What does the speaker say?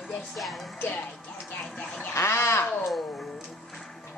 That sounds good. Ow.